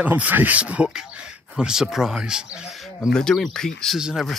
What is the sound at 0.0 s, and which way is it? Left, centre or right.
Speech, right.